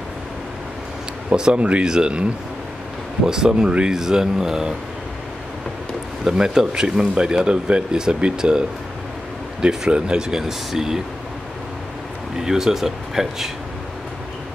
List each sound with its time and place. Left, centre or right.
1.3 s speech: centre
3.3 s speech: centre
6.2 s speech: centre
12.4 s speech: centre